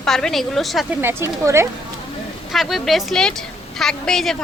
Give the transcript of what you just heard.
পারবেন এগুলোর সাথে ম্যাচিং করে। থাকবে ব্রেসলেট, থাকবে এই যে।